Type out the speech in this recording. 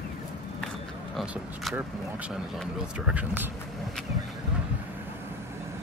Oh, so this chirp and walk sign is on both directions.